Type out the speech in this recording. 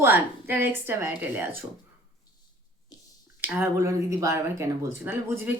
1, যারা এক্সট্রা ম্যারিটালে আছো। আর বলবো না দিদি বারবার কেন বলছো, নাহলে বুঝবে।